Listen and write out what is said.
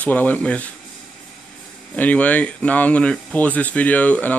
That's what I went with. Anyway, now I'm going to pause this video and